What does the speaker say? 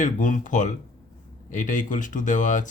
গুণফল এইটা equals to দেওয়া আছে।